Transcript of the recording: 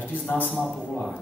Každý z nás má povolání.